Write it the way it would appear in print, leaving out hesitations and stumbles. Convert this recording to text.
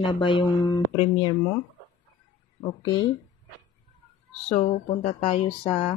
Na ba yung Premiere mo? Okay. So, punta tayo sa